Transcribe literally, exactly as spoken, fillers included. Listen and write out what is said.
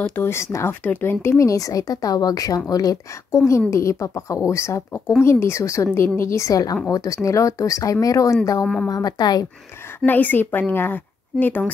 Lotus na after twenty minutes ay tatawag siyang ulit. Kung hindi ipapakausap o kung hindi susundin ni Giselle ang utos ni Lotus ay meron daw mamamatay. Naisipan nga nitong